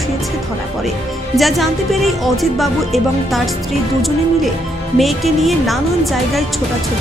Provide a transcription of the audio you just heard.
বসিয়েছে ধরা পড়ে। যা জানতে পেরেই অজিত বাবু এবং তার স্ত্রী দুজনে মিলে মেয়েকে নিয়ে নানান জায়গায় ছোটাছুটি।